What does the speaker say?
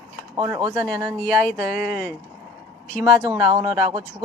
오늘 오전에는 이 아이들 비마중 나오느라고 죽을.